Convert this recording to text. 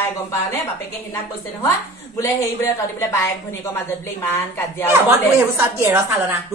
গম পাৱ নে? বাপেকে সেইদিনা কৈছে নহয় বোলে, হেৰি বোলে তহঁতি বোলে বায়েক ভনীয়েকৰ মাজত বোলে ইমান কাজিয়া। হ'ব, তোৰ সেইবোৰ চব দিয়ে ৰ চালনা।